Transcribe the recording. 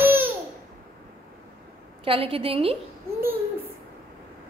क्या लेके देंगी?